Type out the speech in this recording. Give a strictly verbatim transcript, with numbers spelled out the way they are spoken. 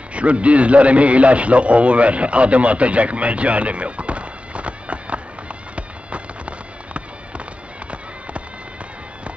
Şu dizlerimi ilaçla ovuver, adım atacak mecalim yok.